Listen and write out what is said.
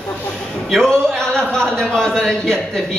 Jo, i alla fall, det var en sån här jättefin.